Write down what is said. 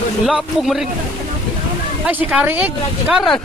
Labog marig. Ay, si Kariig. Karan.